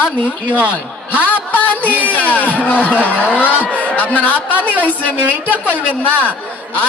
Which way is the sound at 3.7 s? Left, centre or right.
Left.